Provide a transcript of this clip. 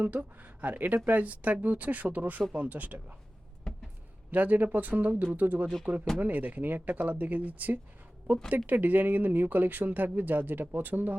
আর এটার প্রাইস থাকবে হচ্ছে 1750 টাকা। যার যেটা পছন্দ হবে দ্রুত যোগাযোগ করে ফেলবেন। এই দেখেন, এই একটা কালার দেখে দিচ্ছি। প্রত্যেকটা ডিজাইনে কিন্তু নিউ কালেকশন থাকবে, যার যেটা পছন্দ।